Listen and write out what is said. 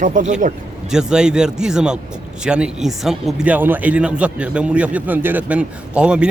Kapatacak. Cezayı verdiği zaman yani insan o bir daha onu eline uzatmıyor. Ben bunu yapmam, devlet benim kafama.